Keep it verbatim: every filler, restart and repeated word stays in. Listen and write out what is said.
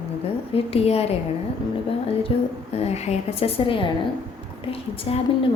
ഇത് ഒരു ടിയാരയാണ്. നമ്മളിപ്പോൾ അതൊരു ഹെയർ അക്സസറിയാണ്. കൂടെ ഹിജാബിന്റെ.